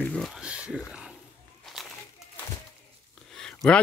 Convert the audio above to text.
Negócio.